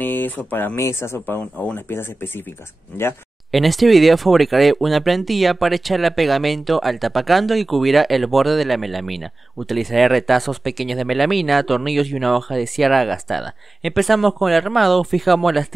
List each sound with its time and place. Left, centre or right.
0.0 s a sound: left
0.5 s speech: left
0.7 s speech: left
3.5 s speech: centre